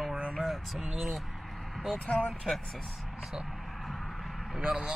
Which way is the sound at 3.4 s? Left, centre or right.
Centre.